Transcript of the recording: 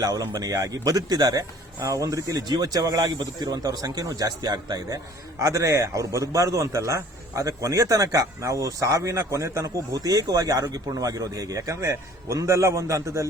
ಅವಲಂಬನೆಯಾಗಿ ಬದುಕ್ತಿದ್ದಾರೆ. ಒಂದು ರೀತಿಯಲ್ಲಿ ಜೀವಚ್ಛವಗಳಾಗಿ ಬದುಕ್ತಿರುವಂತವ್ರ ಸಂಖ್ಯೆನೂ ಜಾಸ್ತಿ ಆಗ್ತಾ ಇದೆ. ಆದರೆ ಅವ್ರು ಬದುಕಬಾರದು ಅಂತಲ್ಲ, ಆದರೆ ಕೊನೆಯ ತನಕ ನಾವು ಸಾವಿನ ಕೊನೆ ತನಕ ಬಹುತೇಕವಾಗಿ ಆರೋಗ್ಯಪೂರ್ಣವಾಗಿರೋದು ಹೇಗೆ? ಯಾಕಂದ್ರೆ ಒಂದಲ್ಲ ಒಂದು ಹಂತದಲ್ಲಿ.